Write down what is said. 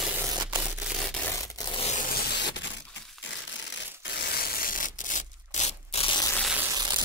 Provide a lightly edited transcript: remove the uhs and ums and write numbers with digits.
(no speech)